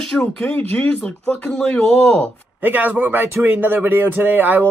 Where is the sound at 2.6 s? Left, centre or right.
Right.